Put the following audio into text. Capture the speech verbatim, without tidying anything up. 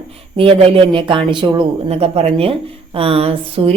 നീ ഏതായാലും എന്നെ കാണിച്ചോളൂ എന്നൊക്കെ പറഞ്ഞ് സൂര്യ.